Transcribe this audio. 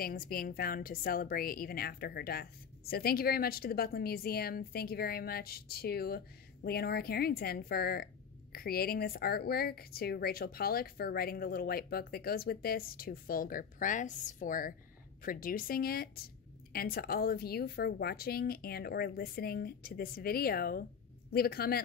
Things being found to celebrate even after her death. So thank you very much to the Buckland Museum. Thank you very much to Leonora Carrington for creating this artwork, to Rachel Pollack for writing the little white book that goes with this, to Fulgur Press for producing it, and to all of you for watching and or listening to this video. Leave a comment.